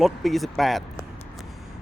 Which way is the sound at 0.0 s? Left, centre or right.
Centre.